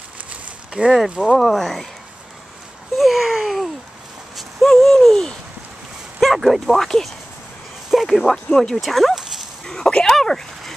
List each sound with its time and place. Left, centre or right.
0.3 s a sound: centre
1.2 s speech: centre
3.0 s a sound: centre
4.4 s owl: centre
6.2 s speech: centre
9.7 s speech: centre